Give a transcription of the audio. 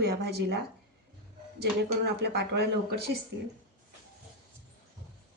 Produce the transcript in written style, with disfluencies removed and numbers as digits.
या भाजीला, जेणेकरून आपल्या पाटोळ्या लवकर शिजतील.